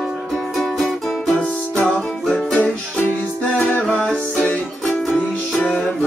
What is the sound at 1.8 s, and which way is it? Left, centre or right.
Music, left.